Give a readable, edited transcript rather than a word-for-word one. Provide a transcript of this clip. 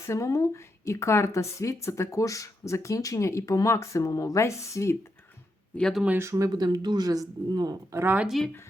Максимуму. І карта світ — це також закінчення і по максимуму. Весь світ. Я думаю, що ми будемо дуже, ну, раді.